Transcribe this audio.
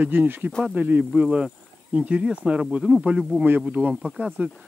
Денежки падали, было интересно работать. Ну, по-любому я буду вам показывать.